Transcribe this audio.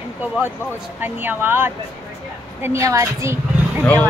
उनको बहुत बहुत धन्यवाद। धन्यवाद जी, धन्यवाद।